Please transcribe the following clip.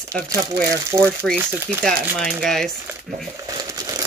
Of Tupperware for free, so keep that in mind, guys.